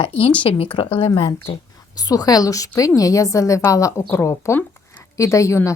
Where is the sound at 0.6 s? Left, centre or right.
Left.